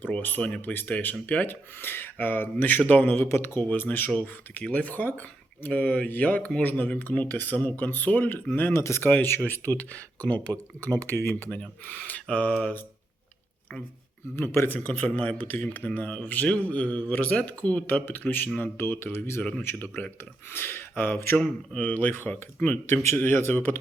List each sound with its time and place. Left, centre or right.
0.0 s speech: left
3.2 s speech: left
3.6 s speech: left
8.7 s speech: left
9.0 s speech: left
14.3 s speech: left
17.8 s speech: left
19.4 s speech: left
19.6 s speech: left
21.3 s speech: centre
21.8 s speech: left
23.0 s speech: left